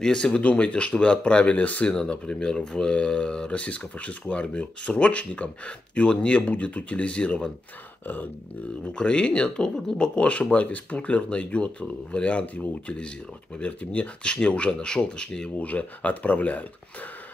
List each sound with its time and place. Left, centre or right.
0.0 s speech: centre
0.4 s speech: left
1.9 s speech: left
8.9 s speech: left
15.6 s speech: left